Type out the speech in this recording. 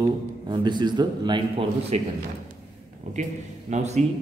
This is the line for the second line. Okay, now see.